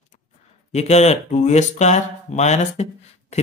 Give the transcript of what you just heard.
ये क्या हो जाएगा 2a square minus के।